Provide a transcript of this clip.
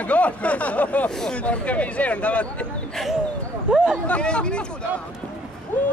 Gol questo! Porca miseria, andava. Vieni giù da là.